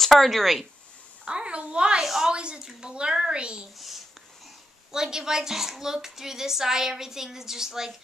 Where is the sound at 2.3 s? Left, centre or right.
Right.